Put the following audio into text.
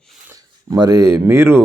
మరి మీరు.